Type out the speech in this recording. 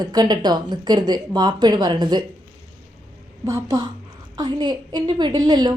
നിൽക്കണ്ടട്ടോ, നിൽക്കരുത്, ബാപ്പയാണ് പറയണത്. ബാപ്പ അതിനെ എന്നെ വിടില്ലല്ലോ.